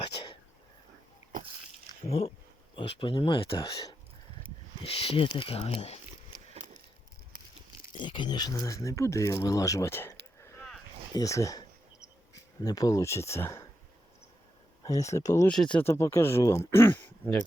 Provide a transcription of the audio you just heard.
Ну, ви ж понимаете, ось. Ще така вона. Я, конечно, не буду ее вылаживать, если не получится. А если получится, то покажу вам, як.